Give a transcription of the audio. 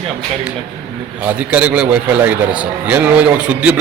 ಅಬಕಾರಿ ಇಲಾಖೆ ಅಧಿಕಾರಿಗಳೇ ವೈಫಲ್ಯ ಆಗಿದ್ದಾರೆ ಸರ್. ಏನು ಇವಾಗ ಸುದ್ದಿ.